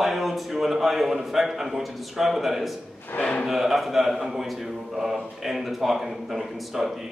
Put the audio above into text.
I/O to an I/O in effect. I'm going to describe what that is, and after that I'm going to end the talk, and then we can start the